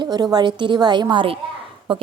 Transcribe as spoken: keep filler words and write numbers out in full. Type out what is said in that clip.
ഒരു വഴിത്തിരിവായി മാറി. ഓക്കെ.